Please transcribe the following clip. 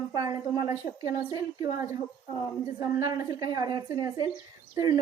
पाळणे तुम्हाला शक्य नसेल किंवा म्हणजे जमणार नसेल, काही अडचणी असेल तर.